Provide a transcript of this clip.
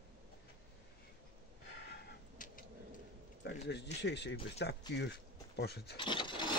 Także z dzisiejszej wystawki już poszedł.